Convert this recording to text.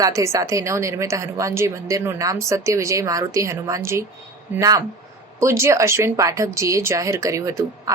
સાથે સાથે નવનિર્મિત હનુમાનજી મંદિરનું નામ સત્ય વિજય મારુતિ હનુમાનજી નામ પૂજ્ય અશ્વિન પાઠકજીએ જાહેર કર્યું હતું.